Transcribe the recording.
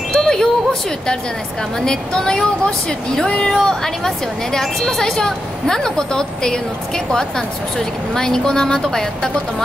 トの用語集ってあるじゃないですか。ネットの用語集っていろいろありますよね。で、私も最初何のことっていうのって結構あったんですよ、正直。前ニコ生とかやったことも。